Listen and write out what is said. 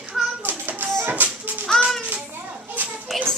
Compliments. It's